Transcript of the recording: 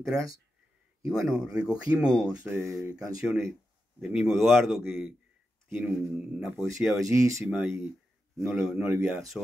Letras. Y bueno, recogimos canciones del mismo Eduardo, que tiene una poesía bellísima y no le voy a